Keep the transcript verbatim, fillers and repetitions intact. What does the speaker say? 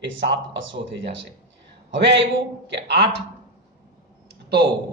એ સાત અશ્વો થઈ જશે. હવે આવ્યું કે આઠ, તો.